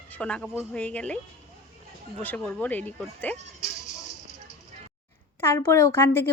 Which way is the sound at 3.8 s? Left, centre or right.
Right.